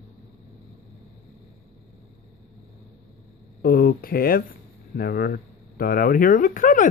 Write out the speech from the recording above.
Okay, I've never thought I would hear of a card like